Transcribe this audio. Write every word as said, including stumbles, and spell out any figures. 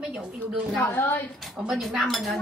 Mấy vụ yêu đương đâu. Trời ơi. Còn bên Việt Nam mình là.